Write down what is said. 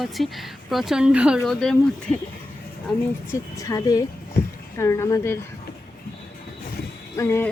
হচ্ছি প্রচণ্ড রোদের মধ্যে আমি এসেছি ছাদে, কারণ আমাদের মানে।